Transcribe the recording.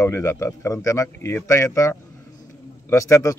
जातात, कारण त्यांना येता येता रस्त्यातच.